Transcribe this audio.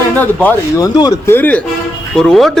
என்ன அது பாரு, இது வந்து ஒரு தெரு, ஒரு ஓட்டு.